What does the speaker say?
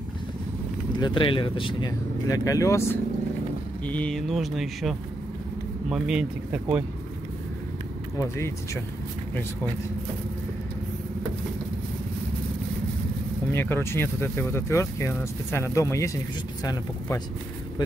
Для трейлера, точнее, для колес. И нужно еще моментик такой. Вот, видите, что происходит. У меня, короче, нет вот этой вот отвертки. Она специально дома есть, я не хочу специально покупать.